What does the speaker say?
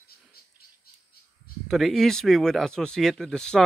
To the east, we would associate with the sun.